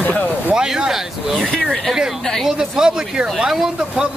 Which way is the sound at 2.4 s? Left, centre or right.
Centre.